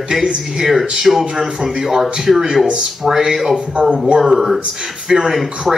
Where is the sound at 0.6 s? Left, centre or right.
Centre.